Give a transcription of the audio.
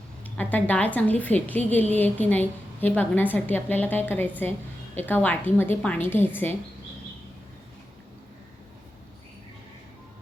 आता डाळ चांगली फेटली गेली आहे की नाही हे बघण्यासाठी आपल्याला काय करायचं आहे, एका वाटीमध्ये पाणी घ्यायचं आहे.